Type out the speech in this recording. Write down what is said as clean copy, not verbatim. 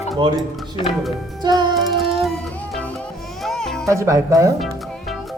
머리 씌우는 거. 짠! 하지 말까요?